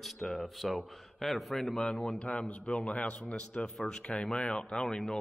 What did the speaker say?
Stuff. So I had a friend of mine one time was building a house when this stuff first came out. I don't even know